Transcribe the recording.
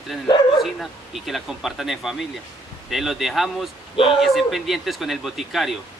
En la cocina y que la compartan en familia. Entonces los dejamos y estén pendientes con el boticario.